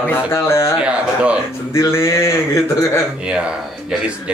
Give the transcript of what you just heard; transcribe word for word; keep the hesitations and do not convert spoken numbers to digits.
Nakal ya. Iya, betul. Sentil nih gitu kan. Iya, jadi.